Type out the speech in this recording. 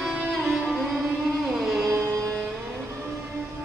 (no speech)